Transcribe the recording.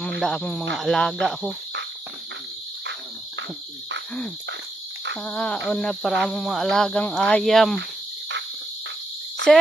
Munda among mga alaga ho. Ah, una para among mga alagang ayam.